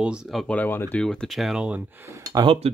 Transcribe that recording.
Of what I want to do with the channel, and I hope to